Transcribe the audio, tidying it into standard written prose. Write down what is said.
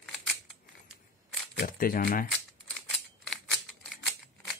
करते जाना है।